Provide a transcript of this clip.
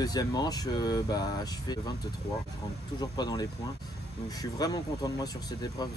Deuxième manche, je fais 23, je rentre toujours pas dans les points. Donc je suis vraiment content de moi sur cette épreuve.